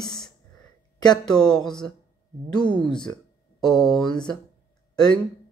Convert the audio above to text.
14, 12, 11, 1.